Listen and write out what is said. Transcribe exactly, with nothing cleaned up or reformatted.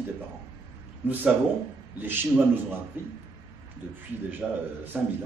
Des parents. Nous savons, les Chinois nous ont appris, depuis déjà cinq mille ans,